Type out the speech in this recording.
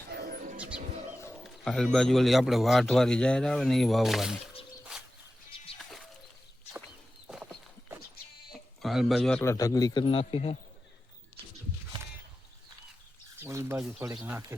હાલ બાજુ ઓલી આપણે વાઢવાળી જાહેર આવે ને એ વાવવાની. હાલ બાજુ આટલા ઢગલી કરી નાખી છે, ઓલી બાજુ થોડીક નાખી.